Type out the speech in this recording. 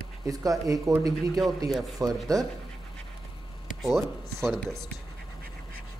इसका एक और डिग्री क्या होती है, फर्दर और फर्देस्ट।